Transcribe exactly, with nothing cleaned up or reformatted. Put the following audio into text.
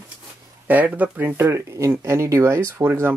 Add the printer in any device. For example,